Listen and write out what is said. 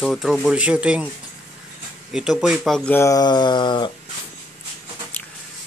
So troubleshooting, ito po ay pag